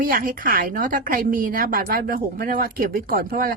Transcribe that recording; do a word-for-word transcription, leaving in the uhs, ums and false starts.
ไม่อยากให้ขายเนาะถ้าใครมีนะ บาทวัดบาทหงไม่ได้ว่าเก็บไว้ก่อนเพราะว่า